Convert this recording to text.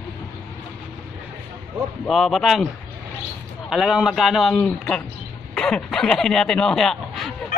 Oh, Batang. Alagang magkano ang kakain natin mamaya?